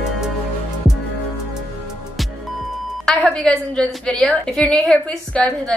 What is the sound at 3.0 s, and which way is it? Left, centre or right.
A woman's voice, centre.